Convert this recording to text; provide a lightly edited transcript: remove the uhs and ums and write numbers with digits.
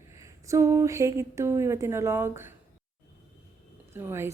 So ಹೇಗಿತ್ತು ಇವತ್ತಿನ vlog? So I